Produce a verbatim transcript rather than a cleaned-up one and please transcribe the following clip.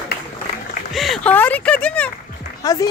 Harika değil mi? Hazine.